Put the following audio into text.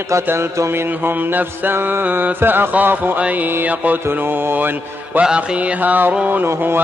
قتلت منهم نفسا فأخاف أن يقتلون. وأخي هارون هو.